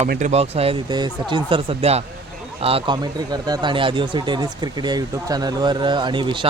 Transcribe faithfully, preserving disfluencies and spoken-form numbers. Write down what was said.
Commentary box आहे, तिथे Sachin sir सध्या कॉमेंट्री करतात आणि आदिवासी टेनिस क्रिकेट या यूट्यूब चॅनलवर आणि विशाल.